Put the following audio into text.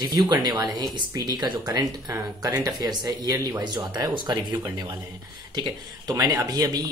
Review करने वाले हैं इस पीडी का जो करंट अफेयर्स है, ईयरली वाइज जो आता है उसका रिव्यू करने वाले हैं। ठीक है, तो मैंने अभी अभी